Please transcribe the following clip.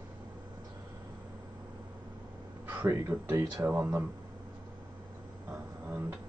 Pretty good detail on them, and